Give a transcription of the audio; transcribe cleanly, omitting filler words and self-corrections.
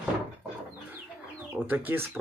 Отакі справи.